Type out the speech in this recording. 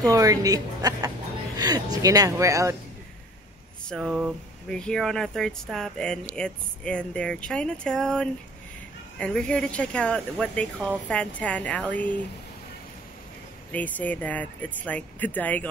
Corny. Sige na, we're out. So we're here on our third stop, and it's in their Chinatown. And we're here to check out what they call Fantan Alley. They say that it's like the Diagon